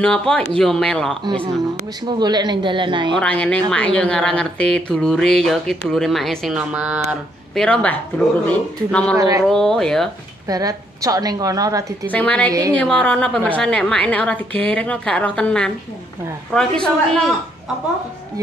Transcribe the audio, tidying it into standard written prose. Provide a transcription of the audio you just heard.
Apa ya melok wis ngono. Wis engko golek ning dalan ae. Ora ngene mak ya ora ngerti dulure ya iki dulure make sing nomor piro, Mbah? Dulur kuwi? Nomor 2 ya. Barat cok ning kono ora ditiliki. Sing mare iki nyewa rono pemirsa nek mak nek ora digerekno gak roh tenan. Roh iki suwi. Apa?